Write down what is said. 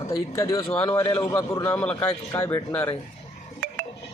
आता इतका दिवस वाहनवाल्याला उभा करून आम्हाला काय काय भेटणार आहे?